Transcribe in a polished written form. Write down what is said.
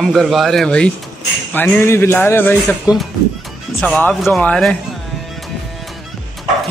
हम करवा रहे हैं भाई, पानी वानी पिला रहे हैं भाई सबको, सवाब कमा रहे हैं।